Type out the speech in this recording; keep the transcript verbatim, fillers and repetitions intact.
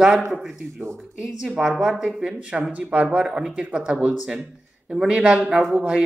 উদার প্রকৃতির লোক। এই যে বারবার দেখবেন স্বামীজি বারবার অনেকের কথা বলছেন, মণিলাল নবু ভাই।